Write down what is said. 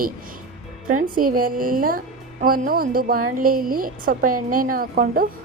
Friends, ಇವೆಲ್ಲವನ್ನು ಒಂದು ಬಾಣಲೆಯಲ್ಲಿ ಸ್ವಲ್ಪ ಎಣ್ಣೆನ ಹಾಕ್ಕೊಂಡು.